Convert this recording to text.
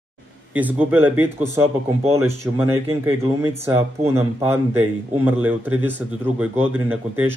Izgubila je bitku sa opakom bolešću, manekenka i glumica Poonam Pandey umrla je u 32. godini nakon teške